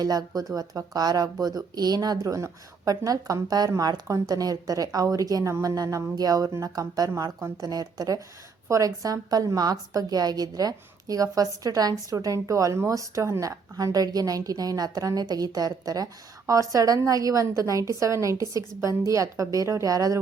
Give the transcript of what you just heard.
ಆಗ್ಬೋದು ಅಥವಾ ಕಾರ್ ಆಗ್ಬೋದು, ಏನಾದ್ರೂ ಒಟ್ನಲ್ಲಿ ಕಂಪೇರ್ ಮಾಡ್ಕೊತಾನೆ ಇರ್ತಾರೆ. ಅವರಿಗೆ ನಮ್ಮನ್ನು, ನಮಗೆ ಅವ್ರನ್ನ ಕಂಪೇರ್ ಮಾಡ್ಕೊತಾನೆ ಇರ್ತಾರೆ. For example, marks ಬಗ್ಗೆ ಆಗಿದ್ದರೆ, ಈಗ first rank student almost 100ಗೆ 99 ಆ ಥರನೇ ತೆಗಿತಾ ಇರ್ತಾರೆ. ಅವ್ರು ಸಡನ್ನಾಗಿ ಒಂದು 97, 96 ಬಂದು ಅಥವಾ ಬೇರೆಯವ್ರು ಯಾರಾದರೂ.